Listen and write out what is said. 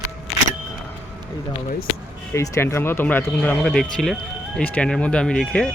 এই দেখো গাইস, এই স্ট্যান্ডটার মধ্যে তোমরা এতক্ষণ ধরে আমাকে দেখছিলে, এই স্ট্যান্ডের মধ্যে আমি রেখে।